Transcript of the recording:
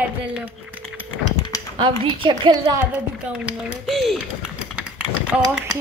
चलो अपनी शक्ल ज़्यादा दिखाऊंगा मैं।